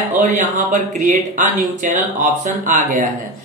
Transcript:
और यहाँ पर create a new channel option आ गया है।